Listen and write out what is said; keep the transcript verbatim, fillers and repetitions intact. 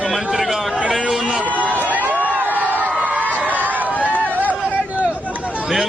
మంత్రిగా అక్కడే ఉన్నాడు. నేను.